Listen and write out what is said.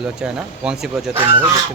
China ওয়াংসি প্রজাতির মোরগ দেখতে।